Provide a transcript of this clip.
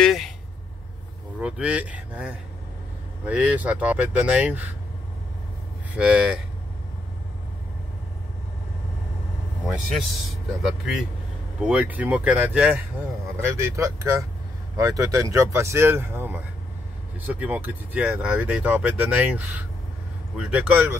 Aujourd'hui, ben, vous voyez, c'est la tempête de neige. Il fait moins 6, de la pluie pour le climat canadien. Ah, on drive des trucks, hein. Ah, toi, t'as une job facile. Ah, ben, c'est ça qui est mon quotidien, driver des tempêtes de neige. Où je décolle.